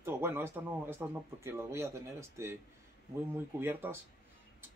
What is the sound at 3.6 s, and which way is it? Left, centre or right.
Speech, centre.